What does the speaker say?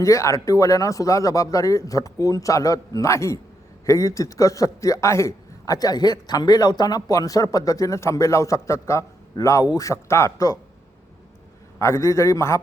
म्हणजे RTOवाल्यांना सुद्धा जबाबदारी झटकून चालत नाही, हेही तितकंच सत्य आहे. अच्छा, हे थांबे लावताना स्पॉन्सर पद्धतीने थांबे लावू शकतात का? लावू शकतात. अगदी जरी.